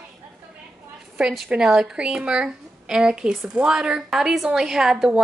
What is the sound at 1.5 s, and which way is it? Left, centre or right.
A woman's voice, centre.